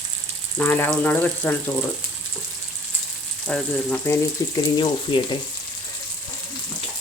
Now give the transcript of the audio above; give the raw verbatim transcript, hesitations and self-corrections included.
നാലാവുന്നാൾ വെച്ചതാണ് ചോറ്, അത് തീർന്നു. അപ്പോൾ ഞാൻ ഈ ചിക്കൻ ഇനി ഓഫ് ചെയ്യട്ടെ.